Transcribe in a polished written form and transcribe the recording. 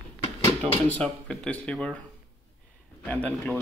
It opens up with this lever and then closes.